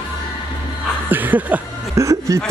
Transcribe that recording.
You